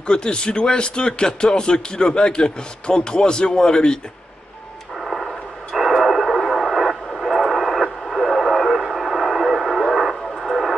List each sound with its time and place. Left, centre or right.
0.0 s speech: left
4.9 s a sound: centre
5.8 s radio: centre